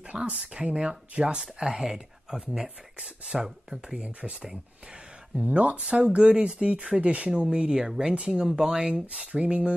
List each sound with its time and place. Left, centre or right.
0.1 s speech: right; by 4.0 s centre
4.0 s speech: right
5.4 s speech: right; by 8.1 s centre
8.1 s speech: right